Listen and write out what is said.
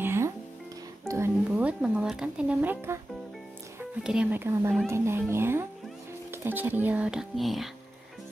Tuan Boot mengeluarkan tenda mereka. Akhirnya mereka membangun tendanya. Kita cari yellow ducknya ya.